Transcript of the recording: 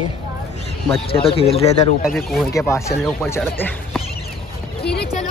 बच्चे तो खेल रहे हैं इधर, ऊपर भी कुएं के पास चल रहे, ऊपर चढ़ते।